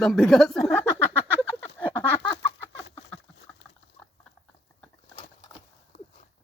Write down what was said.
Ng bigas.